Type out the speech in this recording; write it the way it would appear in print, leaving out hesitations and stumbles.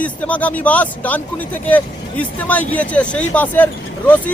ইজতেমাগামী বাস ডানকুনি থেকে ইজতেমায় গিয়েছে, সেই বাসের রশি।